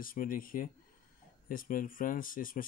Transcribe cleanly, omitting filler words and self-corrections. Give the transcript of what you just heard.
इसमें देखिए, इसमें फ्रेंड्स इसमें।